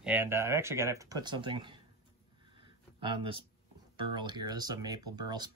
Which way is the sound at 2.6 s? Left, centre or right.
Centre.